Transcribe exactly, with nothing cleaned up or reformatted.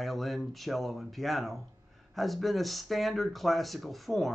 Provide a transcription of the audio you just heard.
Violin, cello, and piano, has been a standard classical form.